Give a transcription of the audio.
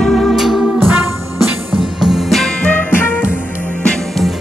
(no speech)